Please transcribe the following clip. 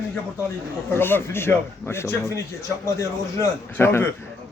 Finike portakalıydı. Portakallar finik abi. Maşallah. Gerçek finike, çakma değil, orijinal. Çaldı.